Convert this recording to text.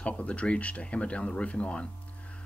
Top of the dredge to hammer down the roofing iron.